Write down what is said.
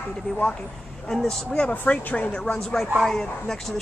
To be walking. And this, we have a freight train that runs right by it next to the